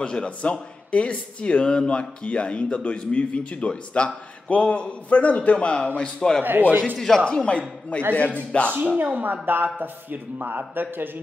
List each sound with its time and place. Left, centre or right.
0.0 s speech: centre
6.4 s a man's voice: right
7.0 s speech: centre
8.1 s a man's voice: left
8.5 s speech: left
8.8 s a man's voice: right